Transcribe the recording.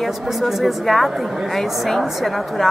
As pessoas resgatem a essência natural.